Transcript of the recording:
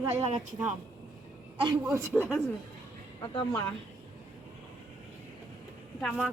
গায়ে লাগাচ্ছি, থাম, বউ চলে আসবে। কত মা, এটা আমার।